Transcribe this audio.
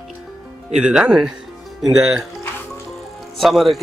இதுதான் இந்த சம்மருக்கு.